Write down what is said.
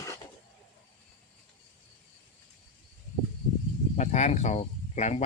มาทานข้าวหลัง